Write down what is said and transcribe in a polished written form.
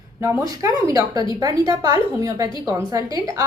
নমস্কার, আমি doctor Dipanwita Pal, homeopathy consultant.